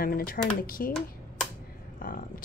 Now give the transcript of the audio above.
I'm going to turn the key.